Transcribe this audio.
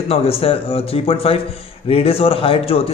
कितना हो गया 3.5। रेडियस और हाइट जो होती है।